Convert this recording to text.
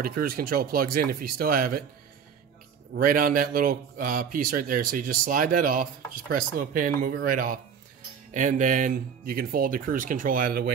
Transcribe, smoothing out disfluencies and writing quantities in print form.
The cruise control plugs in if you still have it, right on that little piece right there. So you just slide that off, just press the little pin, move it right off, and then you can fold the cruise control out of the way.